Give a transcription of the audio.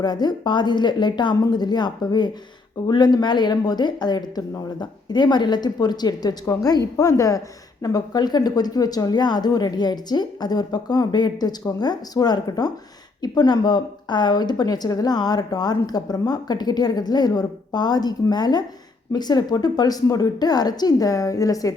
கூடாது. பாதி இதில் லைட்டாக அமுங்குது இல்லையா, அப்போவே உள்ளேருந்து மேலே எழும்போதே அதை எடுத்துடணும், அவ்வளோதான். இதே மாதிரி எல்லாத்தையும் பொரித்து எடுத்து வச்சுக்கோங்க. இப்போ அந்த நம்ம கல்கண்டு கொதிக்க வச்சோம் இல்லையா, அதுவும் ரெடி ஆகிடுச்சு. அது ஒரு பக்கம் அப்படியே எடுத்து வச்சுக்கோங்க, சூடாக இருக்கட்டும். இப்போ நம்ம இது பண்ணி வச்சுக்கிறதுல ஆறட்டும். ஆறுனதுக்கு அப்புறமா கட்டி கட்டியாக இருக்கிறதுல இதில் ஒரு பாதிக்கு மேலே மிக்சியில் போட்டு பல்ஸ் மோடு விட்டு அரைச்சி இந்த இதில் சேர்த்து.